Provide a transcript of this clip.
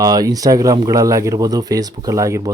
ಇನ್ಸ್ಟಾಗ್ರಾಮ್ಗಳಲ್ಲಾಗಿರ್ಬೋದು, ಫೇಸ್ಬುಕ್ಕಲ್ಲಾಗಿರ್ಬೋದು.